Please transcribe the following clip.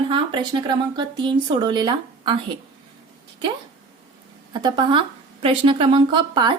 हा प्रश्न क्रमांक 3 सोडवलेला आहे. ठीक आहे. आता पहा प्रश्न क्रमांक 5.